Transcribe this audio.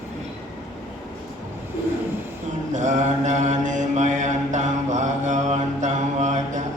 Handa dāni mayantaṃ bhagavantaṃ vācā